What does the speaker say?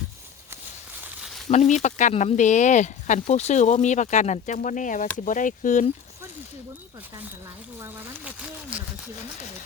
มันมีประกันนำเด้คันผู้ซื้อบ่มีประกันนั่นจังบ่แน่ว่าสิบ่ได้คืน คนที่ซื้อบ่มีประกันก็หลายเพราะว่ามันบ่แพงแล้วก็คิดว่ามันจะได้